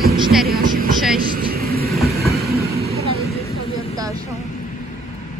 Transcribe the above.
486, która jedzie sobie w dalszą.